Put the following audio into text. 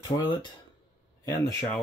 Toilet and the shower.